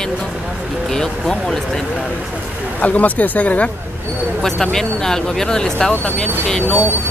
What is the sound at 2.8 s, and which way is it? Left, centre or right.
Speech, left.